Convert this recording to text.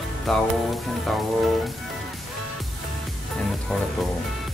Towel, hand towel, and the toilet roll.